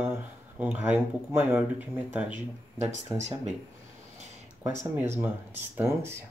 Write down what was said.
um raio um pouco maior do que a metade da distância B. Com essa mesma distância,